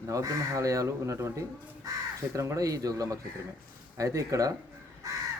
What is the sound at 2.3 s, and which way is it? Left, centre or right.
Speech, right.